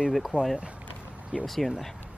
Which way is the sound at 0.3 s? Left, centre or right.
Right.